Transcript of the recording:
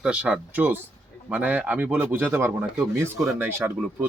একটা শার্ট জোস, মানে আমি বলে বোঝাতে পারবো না, কেউ মিস করেন না এই শার্টগুলো।